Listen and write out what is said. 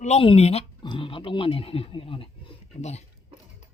ลงนี่นะ ครับ ลงมานี่ พี่น้องนี่ เห็นบ่นี่